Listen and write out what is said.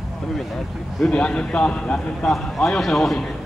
Hyvin näytti. Nyt jännittää, jännittää. Ajo se ohi.